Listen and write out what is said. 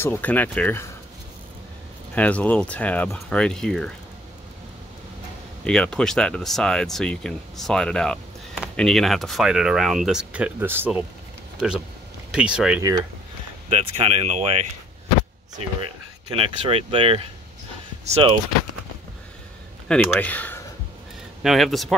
This little connector has a little tab right here. You got to push that to the side so you can slide it out. And you're gonna have to fight it around this little, there's a piece right here that's kind of in the way. See where it connects right there. So anyway, now we have this apart.